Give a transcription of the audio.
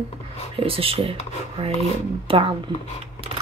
It was a ship, right? Bam.